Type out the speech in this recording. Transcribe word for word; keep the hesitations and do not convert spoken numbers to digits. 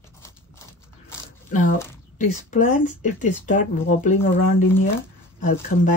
Now these plants, if they start wobbling around in here, I'll come back.